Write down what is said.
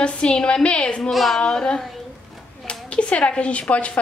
Assim, não é mesmo, Laura? O que será que a gente pode fazer?